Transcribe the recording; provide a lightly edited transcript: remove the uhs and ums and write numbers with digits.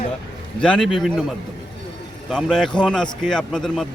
জানি বিভিন্ন মাধ্যমে। তো আমরা এখন আজকে আপনাদের মাধ্যমে।